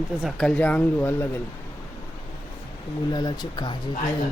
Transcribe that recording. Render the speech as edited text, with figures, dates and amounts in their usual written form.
तर सकाळच्या अंग धुवायला लागेल. गुलालाचे काजे.